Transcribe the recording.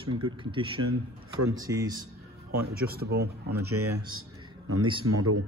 In good condition. Front is height adjustable on a GS. On this model,